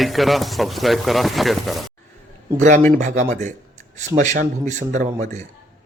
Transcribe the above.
Like करा, subscribe करा, share करा. ग्रामीण भागामध्ये स्मशानभूमी संदर्भामध्ये.